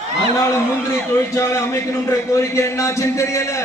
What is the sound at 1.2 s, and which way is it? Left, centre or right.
A man's voice, left.